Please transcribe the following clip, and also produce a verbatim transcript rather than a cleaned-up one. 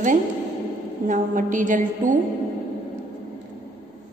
Now material two.